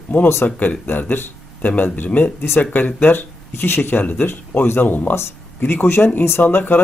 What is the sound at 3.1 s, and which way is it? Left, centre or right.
Speech, left.